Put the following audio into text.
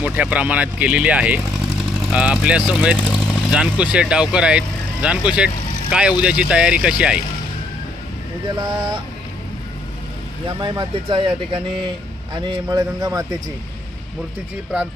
मोठ्या प्रमाणात केलेली आहे. आपल्या समेत जानकू शेठ डावकर आहेत. जानकू शेठ, काय उद्याची तयारी कशी आहे? उद्याला यमाई मातेचा या ठिकाणी आणि मळगंगा मातेची मूर्तीची प्राण.